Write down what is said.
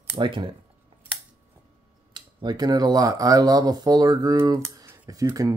Liking it. Liking it a lot. I love a fuller groove. If you can